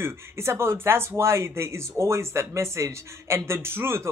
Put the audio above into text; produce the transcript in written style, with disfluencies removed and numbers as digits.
It's about, that's why there is always that message and the truth.